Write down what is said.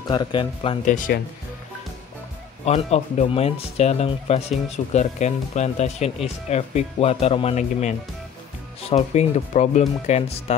Sugarcane plantation. One of the main challenges facing sugarcane plantation is effective water management. Solving the problem can start.